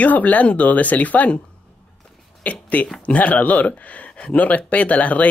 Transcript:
Hablando de Selifán. Este narrador no respeta las reglas.